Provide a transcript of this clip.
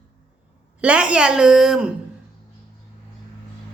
และอย่าลืม